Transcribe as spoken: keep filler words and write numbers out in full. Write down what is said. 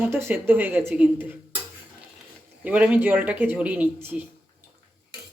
মতো সেদ্ধ হয়ে গেছে কিন্তু। এবার আমি জলটাকে ঝরিয়ে নিচ্ছি।